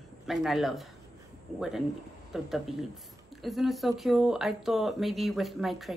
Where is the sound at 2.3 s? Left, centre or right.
Centre.